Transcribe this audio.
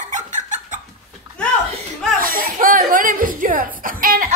No, my wig. Hi, my name is Jeff. And